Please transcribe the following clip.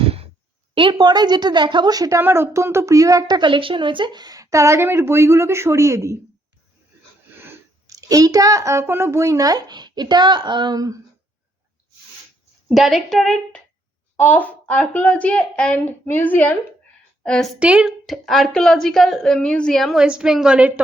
এরপরে যেটা দেখাবো সেটা আমার অত্যন্ত প্রিয় একটা কালেকশন হয়েছে। তার আগে আমি বইগুলোকে সরিয়ে দিই। এইটা কোনো বই নয়, এটা Directorate of Archaeology and Museum, State Archaeological Museum West বেঙ্গলের।